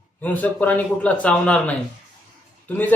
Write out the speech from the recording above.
हिंसक प्राणी कुठला चावणार नाही. तुम्ही जर